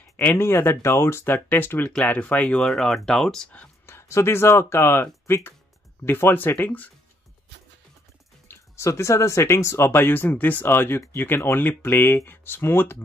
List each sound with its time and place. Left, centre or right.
0.4 s speech: left
1.9 s speech: centre
2.6 s speech: centre
3.8 s speech: left
8.5 s speech: left